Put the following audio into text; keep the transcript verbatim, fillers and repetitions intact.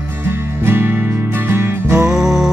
Oh.